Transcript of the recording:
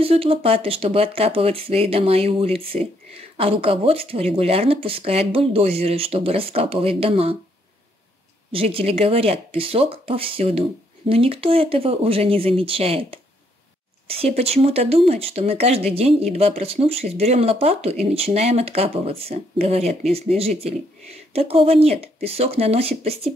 Лопаты, чтобы откапывать свои дома и улицы, а руководство регулярно пускает бульдозеры, чтобы раскапывать дома. Жители говорят, песок повсюду, но никто этого уже не замечает. Все почему-то думают, что мы каждый день, едва проснувшись, берем лопату и начинаем откапываться, говорят местные жители. Такого нет, песок наносит постепенно.